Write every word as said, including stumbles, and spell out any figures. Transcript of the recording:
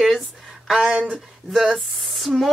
And the small.